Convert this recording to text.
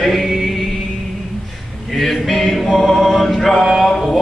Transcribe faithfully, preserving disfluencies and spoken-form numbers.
Give me one drop of